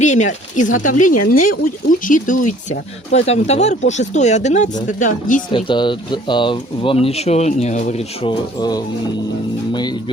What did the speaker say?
Время изготовления не учитывается. Поэтому товар по 6.11, да, дійсний. Это, а вам ничего не говорит, что мы идем?